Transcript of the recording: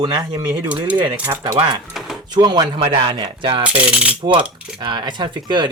นะยังมีให้ดูเรื่อยๆนะครับ แต่ว่าช่วงวันธรรมดาเนี่ยจะเป็นพวก action figure.